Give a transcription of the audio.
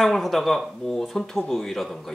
사용을 하다가 뭐 손톱 부위라던가.